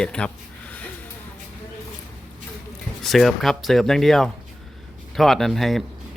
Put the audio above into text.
ครับ เสิร์ฟครับ เสิร์ฟอย่างเดียว ทอดนั่นให้